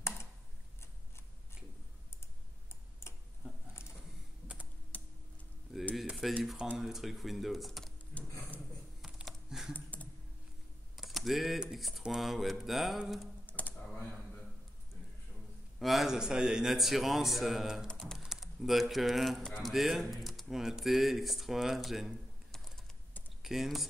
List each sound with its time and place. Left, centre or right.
2.7 s tick-tock: left
4.9 s a sound: left
5.7 s a sound: centre
6.4 s speech: centre
9.0 s computer keyboard: centre
9.8 s typing: left
11.0 s computer keyboard: centre
11.6 s speech: centre
13.5 s computer keyboard: left
15.8 s speech: centre
17.9 s typing: centre
18.2 s speech: centre
23.4 s speech: centre